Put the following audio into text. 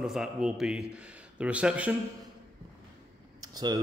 Of that will be the reception. So